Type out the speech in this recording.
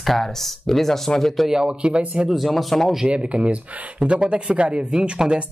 Caras, beleza? A soma vetorial aqui vai se reduzir a uma soma algébrica mesmo. Então, quanto é que ficaria 20 com 10,